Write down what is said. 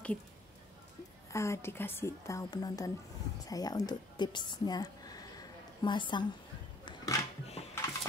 Dikasih tahu penonton saya untuk tipsnya masang.